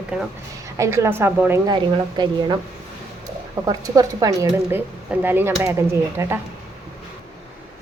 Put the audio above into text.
എടുക്കണം, അതിലേക്കുള്ള സബോളയും കാര്യങ്ങളൊക്കെ അരിയണം. അപ്പോൾ കുറച്ച് കുറച്ച് പണികളുണ്ട്. എന്തായാലും ഞാൻ വേഗം ചെയ്യട്ടെ കേട്ടോ.